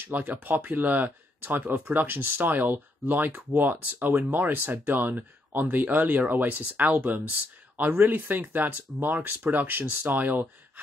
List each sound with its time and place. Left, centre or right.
0.0 s speech: right